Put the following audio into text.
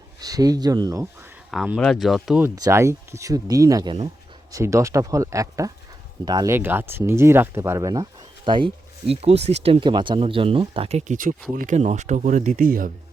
সেই জন্য আমরা যত যাই কিছু দিই না কেন, সেই 10টা ফল একটা ডালে গাছ নিজেই রাখতে পারবে না। তাই ইকোসিস্টেমকে বাঁচানোর জন্য তাকে কিছু ফুলকে নষ্ট করে দিতেই হবে।